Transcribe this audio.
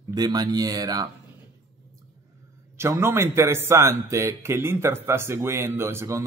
De maniera. C'è un nome interessante che l'Inter sta seguendo e secondo